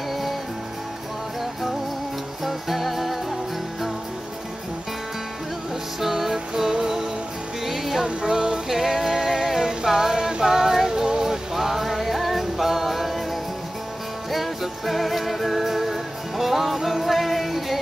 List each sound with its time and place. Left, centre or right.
2.4 s music: centre
5.9 s music: centre
7.6 s music: centre
8.0 s music: centre
8.6 s music: centre
9.6 s music: centre
11.5 s music: centre
14.3 s music: centre